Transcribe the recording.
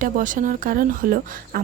এটা বসানোর কারণ হলো।